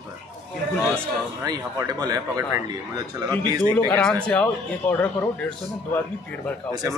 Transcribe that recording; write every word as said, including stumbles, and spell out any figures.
बिल्कुल बेस्ट है। हाँ, अफोर्डेबल है, पॉकेट फ्रेंडली है, मुझे अच्छा लगा। क्योंकि दो लोग आराम से आओ, एक ऑर्डर करो डेढ़ सौ में, दो आदमी पेट भर खाओ।